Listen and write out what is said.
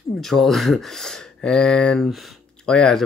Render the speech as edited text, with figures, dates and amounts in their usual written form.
Troll. And oh yeah,